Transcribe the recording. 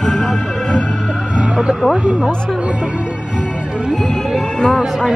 Oh, he knows him. What the hell? No, I